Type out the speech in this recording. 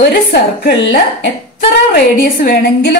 ഒരു സർക്കിളിൽ എത്ര റേഡിയസ് വേണമെങ്കിലും.